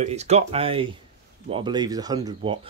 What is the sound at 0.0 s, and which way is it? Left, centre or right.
Speech, right.